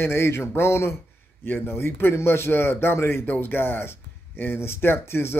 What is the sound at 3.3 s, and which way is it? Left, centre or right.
Speech, left.